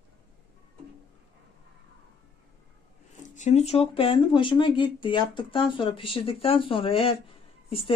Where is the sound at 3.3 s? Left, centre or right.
Left.